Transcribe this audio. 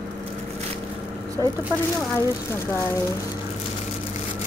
So, ito pa rin yung ayos na, guys.